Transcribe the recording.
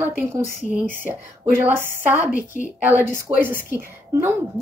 Ela tem consciência, hoje ela sabe que ela diz coisas que não